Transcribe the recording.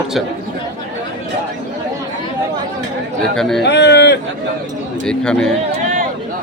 করছেন। এখানে এখানে।